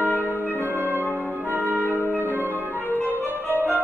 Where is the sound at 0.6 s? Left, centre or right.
Right.